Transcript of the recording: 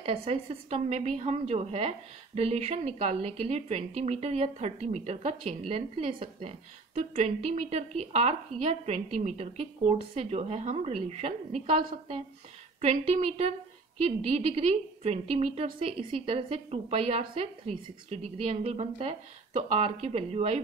SI system में भी हम जो है रिलेशन निकालने के लिए 20 मीटर या 30 मीटर का चेन लेंथ ले सकते हैं। तो 20 मीटर की आर्क या 20 मीटर के कोड से जो है हम रिलेशन निकाल सकते हैं। 20 मीटर की D degree 20 metre से, इसी तरह से 2 पाई are से 360 डिग्री एंगल बनता है, तो आर की वैल्यू आई।